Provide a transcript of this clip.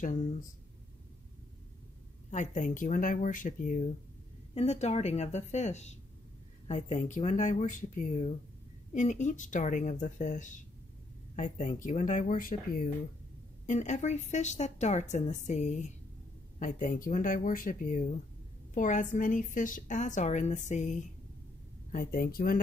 I thank you and I worship you in the darting of the fish. I thank you and I worship you in each darting of the fish. I thank you and I worship you in every fish that darts in the sea. I thank you and I worship you for as many fish as are in the sea. I thank you and